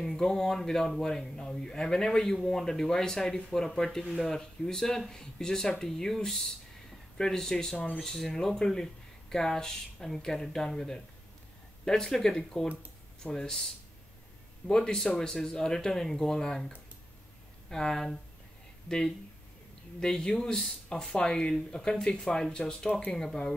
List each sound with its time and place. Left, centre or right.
0.0 s speech: centre
20.0 s speech: centre